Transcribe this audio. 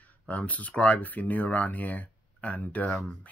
Subscribe if you're new around here, and